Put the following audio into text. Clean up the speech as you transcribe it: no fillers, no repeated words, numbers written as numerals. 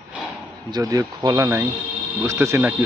যদিও খোলা নাই, বুঝতেছি না কি।